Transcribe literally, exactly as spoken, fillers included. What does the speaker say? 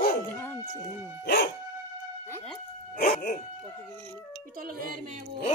ध्यान से।